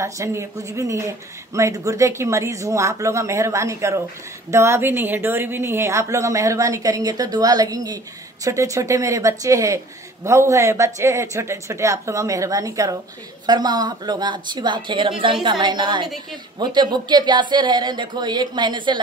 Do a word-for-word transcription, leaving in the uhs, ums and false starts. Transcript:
Ration नहीं है, कुछ भी नहीं है। मैं गुर्दे की मरीज हूँ, आप लोग मेहरबानी करो। दवा भी नहीं है, डोरी भी नहीं है, आप लोग मेहरबानी करेंगे तो दुआ लगेंगी। छोटे छोटे मेरे बच्चे हैं, बहू है, बच्चे हैं छोटे छोटे, आप लोग मेहरबानी करो, फरमाओ आप लोग। अच्छी बात है, रमजान का महीना है, वो तो भूखे प्यासे रह रहे हैं। देखो एक महीने से।